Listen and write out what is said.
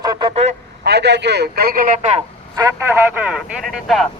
ಸ್ವಚ್ಛತೆ, ಹಾಗಾಗಿ ಕೈಗಳನ್ನು ಸೋಪು ಹಾಗೂ ನೀರಿನಿಂದ.